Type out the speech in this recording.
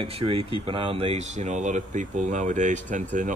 Make sure you keep an eye on these. You know, a lot of people nowadays tend to not